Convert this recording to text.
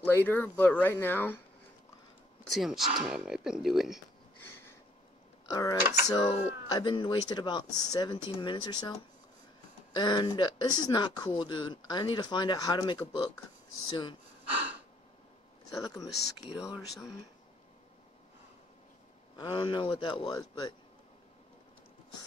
Later, but right now, let's see how much time I've been doing. Alright, so I've been wasted about 17 minutes or so. And this is not cool, dude. I need to find out how to make a book soon. Is that like a mosquito or something? I don't know what that was, but.